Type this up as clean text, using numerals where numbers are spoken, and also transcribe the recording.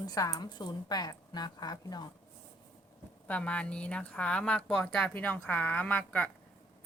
03 08 นะคะ พี่น้อง ประมาณนี้นะคะ มากบอจ้าพี่น้องขามากกะ